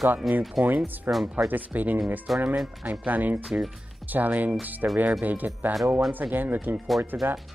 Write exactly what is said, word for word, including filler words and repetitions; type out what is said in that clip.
Got new points from participating in this tournament. I'm planning to challenge the Rare Baguette battle once again, looking forward to that.